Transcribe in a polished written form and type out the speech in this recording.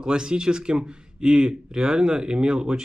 классическим и реально имел очень